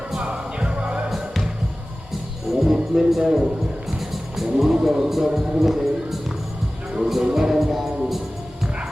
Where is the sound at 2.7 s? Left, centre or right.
Centre.